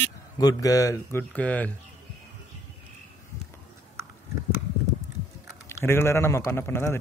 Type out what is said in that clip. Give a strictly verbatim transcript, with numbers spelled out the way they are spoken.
Good girl, good girl. ரெகுலராக நம்ம பண்ண பண்ண தான் அது.